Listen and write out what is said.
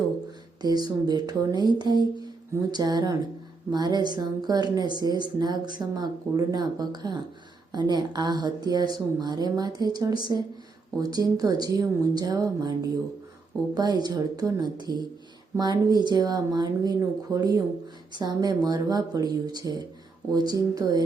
તે શું બેઠો નહીં થાય? હું ચારણ, મારે શંકર ને શેષ નાગસમા કુળના પખા, અને આ હત્યા શું મારે માથે ચડશે? ઓચિંતો જીવ મૂંઝાવા માંડ્યો. ઉપાય જડતો નથી. માનવી જેવા માનવીનું ખોળિયું સામે મરવા પડ્યું છે. ઓચિંતો.